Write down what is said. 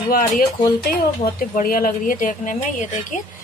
वो आ रही है खोलते ही और बहुत ही बढ़िया लग रही है देखने में। ये देखिए।